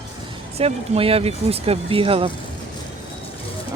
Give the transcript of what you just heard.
Це тут моя Вікуська бігала.